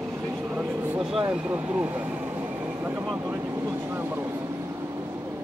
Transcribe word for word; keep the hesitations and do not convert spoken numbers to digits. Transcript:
Уважаем друг друга. На команду Ready Go начинаем бороться.